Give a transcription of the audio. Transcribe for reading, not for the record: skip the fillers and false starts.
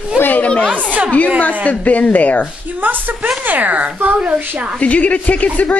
Wait a minute. You must have been there. You must have been there. Photoshop. Did you get a ticket, Sabrina?